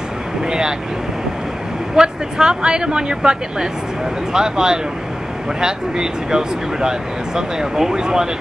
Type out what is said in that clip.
Reenacting. What's the top item on your bucket list? The top item would have to be to go scuba diving. It's something I've always wanted.